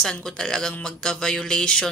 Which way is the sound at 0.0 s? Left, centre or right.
Centre.